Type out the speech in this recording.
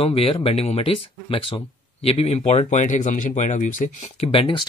Where bending moment is maximum. ये भी important point है examination point of view से कि बेंडिंग।